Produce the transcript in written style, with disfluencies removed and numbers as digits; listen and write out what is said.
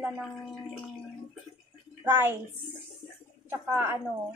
Ng rice. Tsaka ano,